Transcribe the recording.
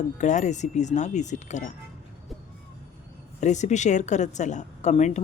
सगळ्या रेसिपीजना व्हिजिट करा. Recipe share करत चला. कमेंट.